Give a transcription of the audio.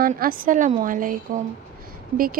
আসসালামু আলাইকুম।